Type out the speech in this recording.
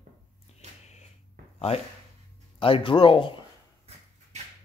I drill.